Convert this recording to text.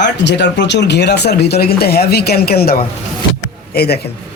যেটার প্রচুর ঘের আছে আর ভিতরে কিন্তু heavy can can দেওয়া। এই দেখেন।